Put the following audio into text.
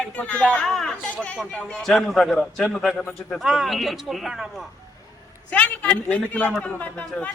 పట్టుకుంటాము. చేను దగ్గర నుంచి తెచ్చుకుంటాము. తెచ్చుకుంటున్నాము. ఎన్ని కిలోమీటర్లు ఉంటుంది?